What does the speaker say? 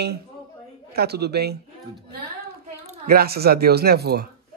Tá tudo bem? Graças a Deus, né, vô?